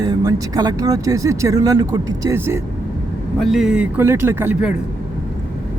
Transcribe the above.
మంచి కలెక్టర్ వచ్చేసి చెరువులన్నీ కొట్టించేసి మళ్ళీ కొల్లెట్లో కలిపాడు.